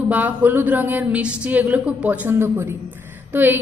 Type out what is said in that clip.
বা হলুদ রঙের মিষ্টি এগুলো খুব পছন্দ করি। তো এই।